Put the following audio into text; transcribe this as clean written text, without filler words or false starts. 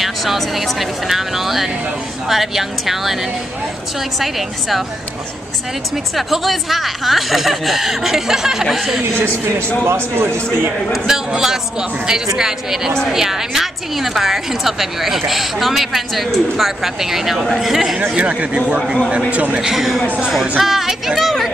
Nationals. I think it's going to be phenomenal and a lot of young talent, and it's really exciting. So excited to mix it up. Hopefully it's hot, huh? Yeah, so you just finished law school or just the year? The law school. I just graduated. Yeah, I'm not taking the bar until February. Okay. All my friends are bar prepping right now. But you're not going to be working then until next year, as far as I think I'll work.